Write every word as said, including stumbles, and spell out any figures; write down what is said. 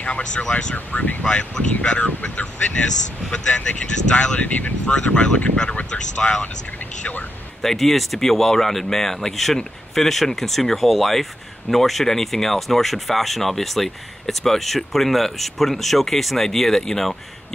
How much their lives are improving by looking better with their fitness, but then they can just dial it in even further by looking better with their style, and it's gonna be killer. The idea is to be a well-rounded man. Like you shouldn't, fitness shouldn't consume your whole life, nor should anything else, nor should fashion, obviously. It's about sh putting the, putting, showcasing the idea that, you know,